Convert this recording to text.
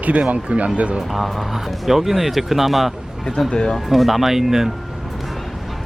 기대만큼이 안 돼서. 아, 여기는 이제 그나마 괜찮대요. 남아있는.